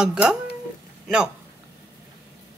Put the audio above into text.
God. No.